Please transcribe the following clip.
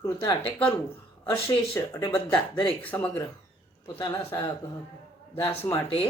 કૃતા એટલે કરવું, અશેષ એટલે બધા, દરેક, સમગ્ર, પોતાના દાસ માટે.